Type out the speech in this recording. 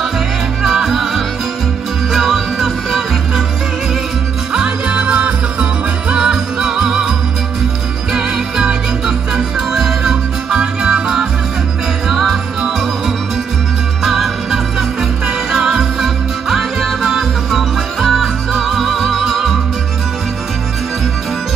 Abejas pronto se alejan, sí, allá abajo como el vaso, que cayéndose al suelo, allá abajo se hacen pedazos. Anda, se hacen pedazos, allá abajo como el vaso.